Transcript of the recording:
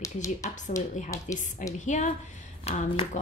Because you absolutely have this over here. You've got